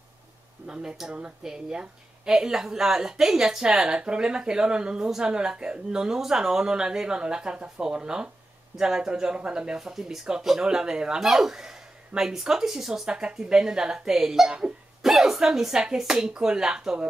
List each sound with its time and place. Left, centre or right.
0.7 s speech: centre